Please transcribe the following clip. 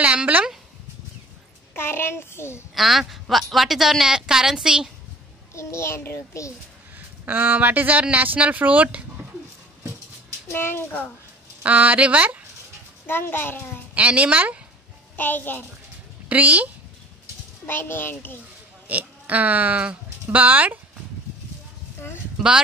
Emblem? Currency. What is our currency? Indian rupee. What is our national fruit? Mango. River? Ganga river. Animal? Tiger. Tree? Banyan tree. Bird? Bird.